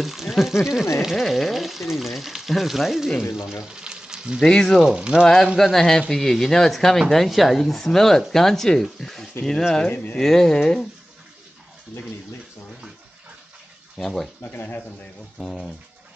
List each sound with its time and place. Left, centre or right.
0.0 s speech: centre
3.6 s frying: centre
4.4 s speech: centre
4.7 s speech: centre
5.2 s speech: centre
9.8 s speech: left
10.1 s speech: centre
13.9 s speech: centre
14.4 s speech: left
15.3 s speech: centre